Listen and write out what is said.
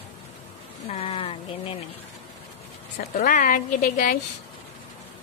Nah, gini nih. Satu lagi deh guys.